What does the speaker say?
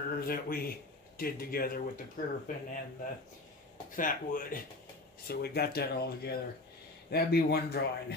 That we did together with the paraffin and the fatwood. So we got that all together. That'd be one drawing.